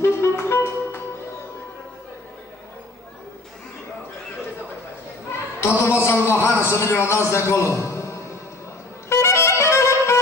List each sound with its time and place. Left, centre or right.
0.0 s music: left
5.6 s a man's voice: left
9.1 s music: left